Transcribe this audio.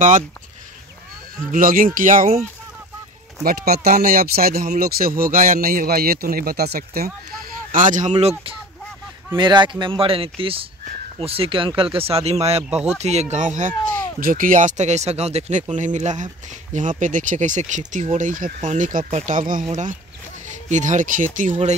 बाद ब्लॉगिंग किया हूँ, बट पता नहीं अब शायद हम लोग से होगा या नहीं होगा, ये तो नहीं बता सकते हैं। आज हम लोग, मेरा एक मेंबर है नीतीश, उसी के अंकल के शादी में आया। बहुत ही ये गांव है जो कि आज तक ऐसा गांव देखने को नहीं मिला है। यहाँ पे देखिए कैसे खेती हो रही है, पानी का पटावा हो रहा है, इधर खेती हो रही।